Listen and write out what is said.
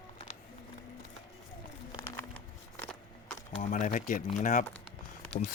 ห่อมาในแพ็กเกจอย่างนี้นะครับ ผม